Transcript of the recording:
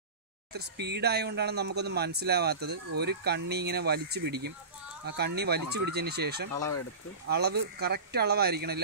ഇത്ര സ്പീഡായതുകൊണ്ടാണ് നമുക്കൊന്നും മനസ്സിലാവാത്തത്. ഒരു കണ്ണി ഇങ്ങനെ വലിച്ചു പിടിക്കും. ആ കണ്ണി വലിച്ചു പിടിച്ചതിന് ശേഷം അളവ് കറക്റ്റ് അളവായിരിക്കണം.